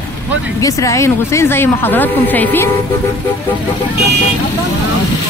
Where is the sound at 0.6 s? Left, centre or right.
Centre.